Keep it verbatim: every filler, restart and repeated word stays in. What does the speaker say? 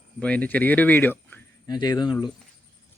അപ്പോൾ അതിന്റെ ചെറിയൊരു വീഡിയോ ഞാൻ ചെയ്തെന്നുള്ളൂ.